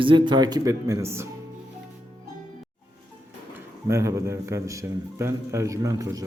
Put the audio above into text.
Bizi takip etmeniz. Merhaba değerli kardeşlerim. Ben Ercüment Hoca.